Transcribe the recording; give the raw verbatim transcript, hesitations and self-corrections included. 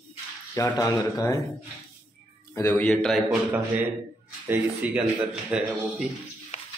क्या टांग रखा है। देखो ये ट्राइपॉड का है, एक इसी के अंदर है वो भी।